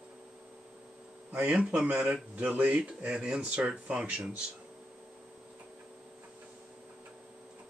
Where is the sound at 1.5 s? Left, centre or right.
Right.